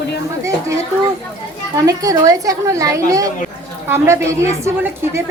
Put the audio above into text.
আমাদের যেহেতু অনেকে রয়েছে এখনো লাইনে, আমরা বেরিয়ে এসেছি বলে খিদে।